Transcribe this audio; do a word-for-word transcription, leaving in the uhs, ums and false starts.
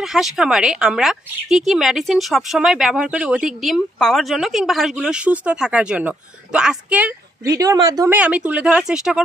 হাঁস খামারে আমরা কি কি মেডিসিন সবসময় ব্যবহার করি অধিক ডিম পাওয়ার জন্য কিংবা হাঁসগুলো সুস্থ থাকার জন্য। তো আজকের ভিডিওর মাধ্যমে আমি তুলে ধরার চেষ্টা করব।